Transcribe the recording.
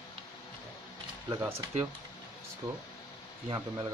लगा सकते हो। इसको यहाँ पे मैं लगा।